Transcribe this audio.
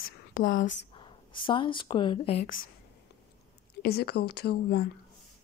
Plus sine squared x is equal to 1.